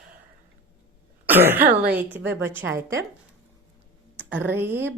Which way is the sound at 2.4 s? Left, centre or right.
Centre.